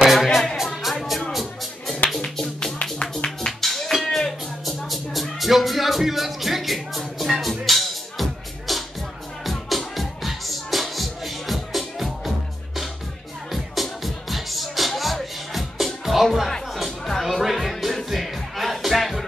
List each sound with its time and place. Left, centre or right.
0.0 s music: centre
2.4 s music: left
3.6 s music: centre
13.5 s music: centre